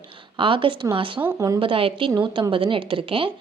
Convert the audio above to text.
August மாதம் 9150ன்னு எடுத்திருக்கேன்.